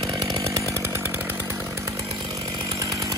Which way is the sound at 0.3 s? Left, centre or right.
Right.